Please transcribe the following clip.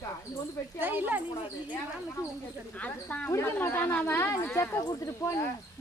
குடிக்க மாட்டான் அவன். நீ செக்கை கொடுத்துட்டு போ நீ.